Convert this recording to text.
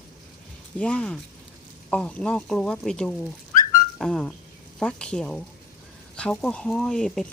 ย่า ออกนอกรั้วไปดู ฟักเขียว เขาก็ห้อยไป